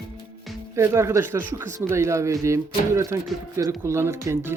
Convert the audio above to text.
Evet arkadaşlar, şu kısmı da ilave edeyim. Poliüretan köpükleri kullanırken